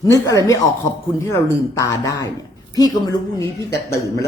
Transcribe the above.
นึกอะไรไม่ออกขอบคุณที่เราลืมตาได้เนี่ย พี่ก็ไม่รู้พรุ่งนี้พี่จะตื่นมาแล้ว